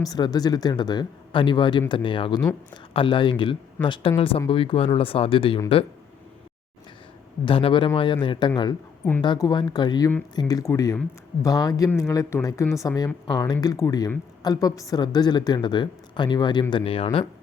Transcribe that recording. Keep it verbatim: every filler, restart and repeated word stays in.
ശ്രദ്ധ ചെലുത്തേണ്ടത് അനിവാര്യം തന്നെയാകുന്നു. അല്ലായെങ്കിൽ നഷ്ടങ്ങൾ സംഭവിക്കുവാനുള്ള സാധ്യതയുണ്ട്. ധനപരമായ നേട്ടങ്ങൾ ഉണ്ടാക്കുവാൻ കഴിയും എങ്കിൽ കൂടിയും ഭാഗ്യം നിങ്ങളെ തുണയ്ക്കുന്ന സമയം ആണെങ്കിൽ കൂടിയും അല്പം ശ്രദ്ധ ചെലുത്തേണ്ടത് അനിവാര്യം തന്നെയാണ്.